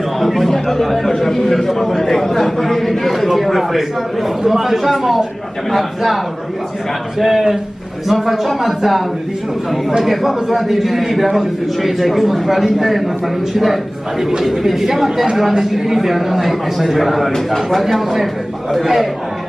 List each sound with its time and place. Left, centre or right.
0.2 s a man's voice: centre
2.0 s a sound: centre
4.4 s a man's voice: centre
7.2 s a man's voice: centre
10.0 s a man's voice: centre